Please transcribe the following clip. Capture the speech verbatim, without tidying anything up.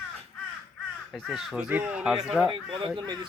হচ্ছে সজীব হাজরা।